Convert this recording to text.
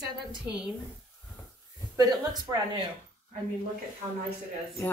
17, but it looks brand new. I mean, look at how nice it is.